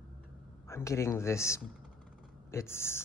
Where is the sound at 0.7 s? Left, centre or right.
Left.